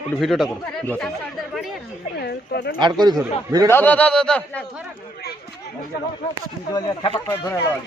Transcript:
একটু ভিডিওটা করো, আর করে ধরো ভিডিওটা। দাদা দাদা দাদা।